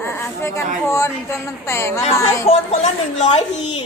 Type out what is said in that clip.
ช่วยกันคนจนมันแตกละลาย ให้คนคนละ100 ที